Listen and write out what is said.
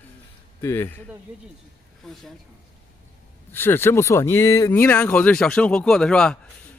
对。这到月季放现场。是真不错，你两口子小生活过的是吧？